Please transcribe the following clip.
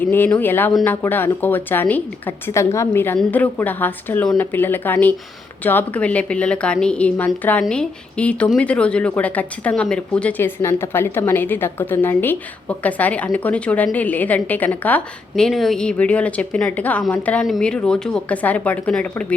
నేను ఎలా ఉన్నా కూడా అనుకోవచ్చా అని. ఖచ్చితంగా మీరందరూ కూడా హాస్టల్లో ఉన్న పిల్లలు కానీ, జాబ్కి వెళ్ళే పిల్లలు కానీ ఈ మంత్రాన్ని ఈ 9 రోజులు కూడా ఖచ్చితంగా మీరు పూజ చేసినంత ఫలితం అనేది దక్కుతుందండి. ఒక్కసారి అనుకొని చూడండి. లేదంటే కనుక నేను ఈ వీడియోలో చెప్పినట్టుగా ఆ మంత్రాన్ని మీరు రోజు ఒక్కసారి పడుకునేటప్పుడు.